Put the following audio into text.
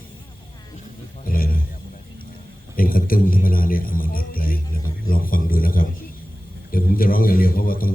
อะไรนะ เป็นกระตึมธรรมดาเนี่ยเอามาดัดแปลงนะครับ ลองฟังดูนะครับ เดี๋ยวผมจะร้องอย่างเดียวเพราะว่าต้อง